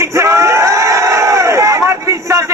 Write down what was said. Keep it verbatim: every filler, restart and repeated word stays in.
আমার বিশ্বাস।